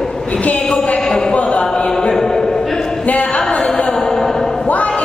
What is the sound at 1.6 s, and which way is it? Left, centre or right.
Chant, centre.